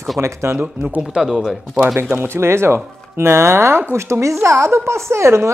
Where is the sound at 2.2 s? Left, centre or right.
Right.